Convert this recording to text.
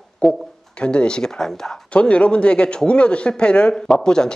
꼭 견뎌내시기 바랍니다. 저는 여러분들에게 조금이라도 실패를 맛보지 않게